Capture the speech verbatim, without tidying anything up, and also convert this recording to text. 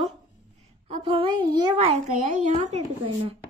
अब हमें ये वाला कलर यहाँ पे भी करना।